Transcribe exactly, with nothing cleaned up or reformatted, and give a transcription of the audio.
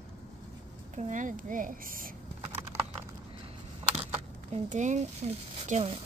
From out of this. And then I don't.